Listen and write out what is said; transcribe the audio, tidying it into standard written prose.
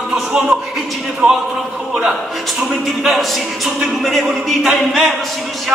Altro suono e Ginepro altro ancora, strumenti diversi sotto innumerevoli dita immersi noi siamo.